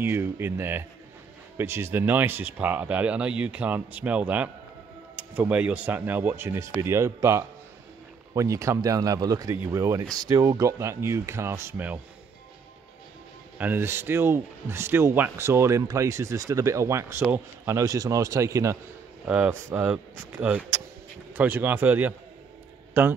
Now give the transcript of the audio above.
New in there, which is the nicest part about it. I know you can't smell that from where you're sat now watching this video, but when you come down and have a look at it, you will, and it's still got that new car smell. And there's still Waxoyl in places. There's still a bit of Waxoyl. I noticed when I was taking a photograph earlier. Don't